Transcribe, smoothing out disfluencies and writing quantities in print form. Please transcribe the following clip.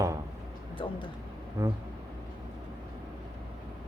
이제 온다. 응.